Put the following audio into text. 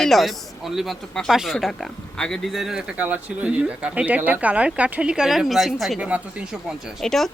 Loss. Only মাত্র 500 টাকা। আগে ডিজাইনের একটা কালার ছিল, এটা কাঠালি। এটা একটা কালার, কাঠালি কালার মিসিং ছিল। মাত্র 350। এটাও।